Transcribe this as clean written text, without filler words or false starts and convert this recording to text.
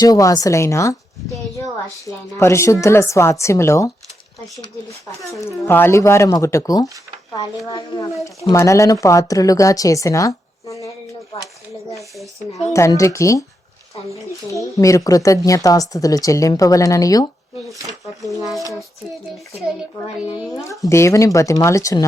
తేజోవాసులైన తేజోవాసులైన పరిశుద్ధుల స్వాస్థ్యములో పరిశుద్ధుల స్వాస్థ్యములో పాలివారమగుటకు పాలివారమగుటకు మనలను పాత్రులుగా చేసిన మనలను పాత్రులుగా చేసిన తండ్రికి తండ్రికి మీరు కృతజ్ఞతాస్తుతులు చెల్లింపవలెననియు మీరు కృతజ్ఞతాస్తుతులు చెల్లింపవలెనని దేవుని బతిమాలుచున్నాను.